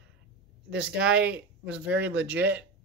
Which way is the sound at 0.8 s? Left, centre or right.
Centre.